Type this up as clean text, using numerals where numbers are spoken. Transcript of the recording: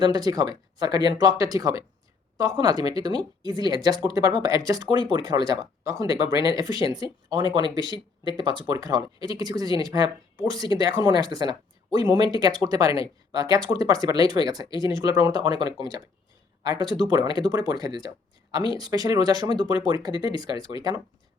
রিদমটা ঠিক হবে, সার্কাডিয়ান ক্লকটা ঠিক হবে, তখন আলটিমেটলি তুমি ইজিলি অ্যাডজাস্ট করতে পারবে বা অ্যাডজাস্ট করেই পরীক্ষার হলে যাবা। তখন দেখবা ব্রেনের এফিসিয়েন্সি অনেক অনেক বেশি দেখতে পাচ্ছ পরীক্ষার হলে। এই যে কিছু কিছু জিনিস ভাইয়া পড়ছি কিন্তু এখন মনে আসতেছে না, ওই মোমেন্টে ক্যাচ করতে পারি নাই বা ক্যাচ করতে পারছি বাট লেট হয়ে গেছে, এই জিনিসগুলোর প্রবণতা অনেক অনেক কমে যাবে। আর একটা হচ্ছে দুপুরে, অনেকে দুপুরে পরীক্ষা দিতে চাও। আমি স্পেশালি রোজার সময় দুপুরে পরীক্ষা দিতে ডিসকারেজ করি। কেন?